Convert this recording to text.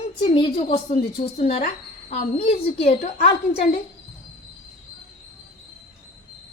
మంచి మ్యూజిక్ వస్తుంది, చూస్తున్నారా? ఆ మ్యూజిక్ ఏటో ఆలకించండి.